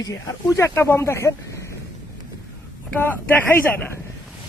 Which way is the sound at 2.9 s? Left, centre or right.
Left.